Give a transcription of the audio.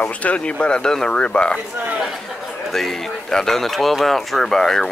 I was telling you about I done the ribeye. I done the 12-ounce ribeye here.